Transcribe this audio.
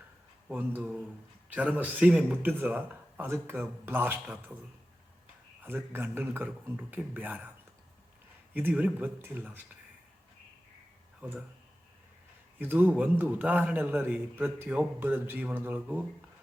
ಒಂದು ಚರ್ಮ ಸೀಮೆ ಮುಟ್ಟಿದ್ರ ಅದಕ್ಕೆ ಬ್ಲಾಸ್ಟ್ ಆಗ್ತದೆ. ಅದಕ್ಕೆ ಗಂಡನ ಕರ್ಕೊಂಡೋಕೆ ಬ್ಯಾರ ಅಂತ. ಇದು ಇವ್ರಿಗೆ ಗೊತ್ತಿಲ್ಲ ಅಷ್ಟೇ, ಹೌದಾ? ಇದು ಒಂದು ಉದಾಹರಣೆ ಅಲ್ಲ ರೀ, ಪ್ರತಿಯೊಬ್ಬರ ಜೀವನದೊಳಗೂ.